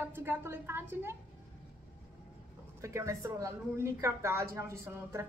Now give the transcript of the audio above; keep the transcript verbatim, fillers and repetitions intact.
Applicato le pagine, perché non è solo l'unica pagina, ma ci sono tre.